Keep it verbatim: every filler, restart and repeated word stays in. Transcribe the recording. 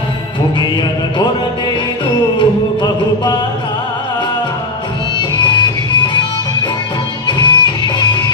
ಮುಗಿಯದ ಕೊರತೆ ಇದು ಬಹುಪಾಲ.